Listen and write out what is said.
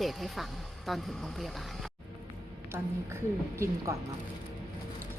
ดตให้ฟังตอนถึงโรงพยาบาล ตอนนี้คือกินก่อนเนาะ